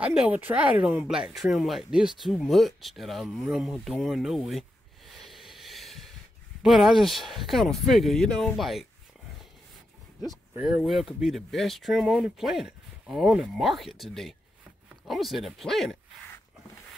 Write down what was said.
I never tried it on black trim like this too much that I remember doing, no way. But I just kind of figure, you know, like, this very well could be the best trim on the planet, or on the market today. I'm gonna say the planet.